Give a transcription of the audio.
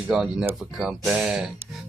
Gone, you never come back.